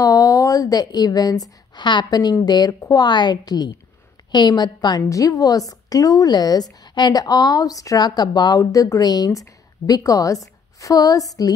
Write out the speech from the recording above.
All the events happening there quietly. Hemad Panji was clueless and awestruck about the grains because firstly